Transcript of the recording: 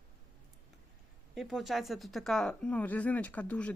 І виходить, тут така, ну, резиночка дуже.